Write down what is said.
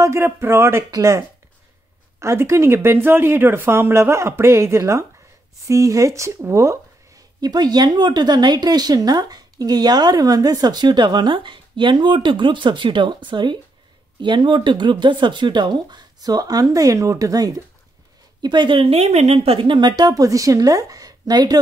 ஆகிற ப்ராடக்டில் அதுக்கு நீங்கள் பென்சால்டிஹைடோட ஃபார்முலாவை அப்படியே எழுதிடலாம், CHO. இப்போ NO2 தான் நைட்ரேஷன்னா இங்கே யார் வந்து சப்ஸ்டியூட் ஆவானா NO2 group substitute ஆகும். Sorry, NO2 group தான் சப்ஸ்டியூட் ஆகும். ஸோ அந்த NO2 தான் இது. இப்போ இதோட நேம் என்னன்னு பார்த்தீங்கன்னா மெட்டா பொசிஷனில் நைட்ரோ.